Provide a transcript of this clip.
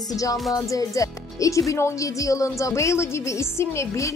Canlandırdı. 2017 yılında Bailey gibi isimli bir